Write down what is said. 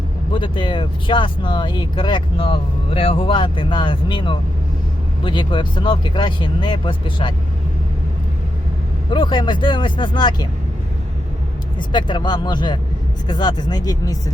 Будете вчасно і коректно реагувати на зміну будь-якої обстановки, краще не поспішати. Рухаємось, дивимось на знаки. Інспектор вам може сказати: знайдіть місце.